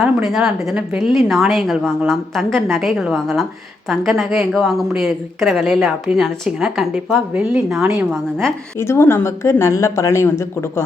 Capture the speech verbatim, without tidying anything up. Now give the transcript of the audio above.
முடிந்தால் அன்றைய தினம் வெள்ளி நாணயங்கள் வாங்கலாம், தங்க நகைகள் வாங்கலாம். தங்க நகை எங்கே வாங்க முடியும் விற்கிற விலையில அப்படின்னு நினச்சிங்கன்னா கண்டிப்பாக வெள்ளி நாணயம் வாங்குங்க. இதுவும் நமக்கு நல்ல பலனை வந்து கொடுக்கும்.